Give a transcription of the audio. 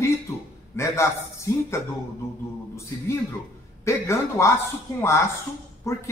Atrito, né, da cinta do cilindro, pegando aço com aço, porque